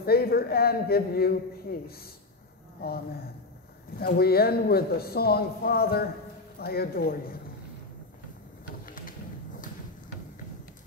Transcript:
Favor and give you peace. Amen. And we end with the song, Father, I Adore You.